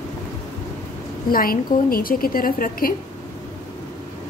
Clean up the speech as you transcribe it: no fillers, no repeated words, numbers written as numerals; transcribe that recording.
Line को नीचे की तरफ रखें।